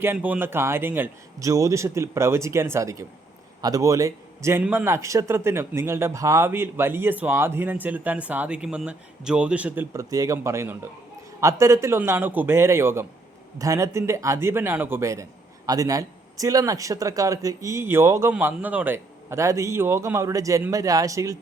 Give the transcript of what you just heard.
പോകുന്ന കാര്യങ്ങൾ ജ്യോതിഷത്തിൽ പ്രവചിക്കാൻ സാധിക്കും. അതുപോലെ ജന്മനക്ഷത്രത്തിനും നിങ്ങളുടെ ഭാവിയിൽ വലിയ സ്വാധീനം ചെലുത്താൻ സാധിക്കുമെന്ന് ജ്യോതിഷത്തിൽ പ്രത്യേകം പറയുന്നുണ്ട്. അത്തരത്തിലൊന്നാണ് കുബേരയോഗം. ധനത്തിന്റെ അധിപനാണ് കുബേരൻ. അതിനാൽ ചില നക്ഷത്രക്കാർക്ക് ഈ യോഗം വന്നതോടെ, അതായത് ഈ യോഗം അവരുടെ ജന്മരാശിയിൽ